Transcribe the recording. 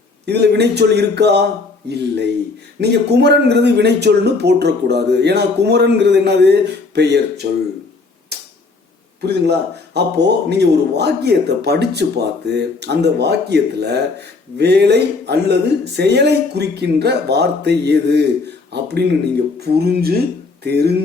இதுல வினைச்சொல் இருக்கா? இல்லை. நீங்க குமரன்கிறது வினைச்சொல்னு போற்றக்கூடாது. ஏன்னா குமரன்கிறது என்னது? பெயர் சொல். புரியுதுங்களா? அப்போ நீங்க ஒரு வாக்கியத்தை படிச்சு பார்த்து அந்த வாக்கியத்துல வேலை அல்லது செயலை குறிக்கின்ற வார்த்தை எது அப்படின்னு நீங்க புரிஞ்சு தெரிஞ்சு.